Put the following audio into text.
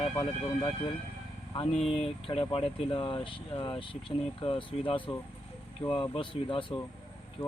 पालट करून दाखवेल आणि खेड्यापाड्यातील शैक्षणिक सुविधा असो किंवा बस सुविधा असो किंवा.